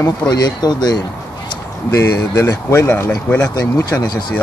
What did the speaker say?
Tenemos proyectos de la escuela. La escuela está en mucha necesidad.